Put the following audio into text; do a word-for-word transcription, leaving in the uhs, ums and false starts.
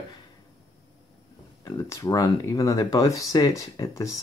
Let's run, even though they're both set at the